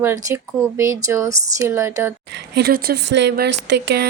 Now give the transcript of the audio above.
বলছি, খুবই জোস ছিল এটা। এটা হচ্ছে ফ্লেভার্স থেকে।